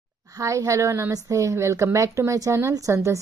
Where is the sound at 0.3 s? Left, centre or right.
Right.